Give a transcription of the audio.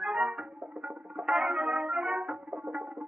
(no speech)